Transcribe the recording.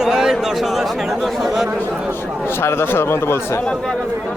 ভাই 10,000, 10,500। 10,500 পর্যন্ত বলছে।